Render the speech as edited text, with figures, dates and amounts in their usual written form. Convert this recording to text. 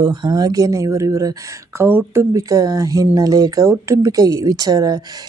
ಹಾಗೆಯೇ ಇವರು ಇವರ ಕೌಟುಂಬಿಕ ಹಿನ್ನೆಲೆ, ಕೌಟುಂಬಿಕ ವಿಚಾರ.